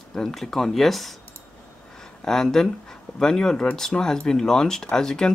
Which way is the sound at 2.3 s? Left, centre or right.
Centre.